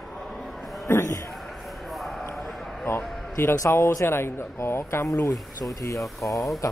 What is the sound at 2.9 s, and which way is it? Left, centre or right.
A man's voice, left.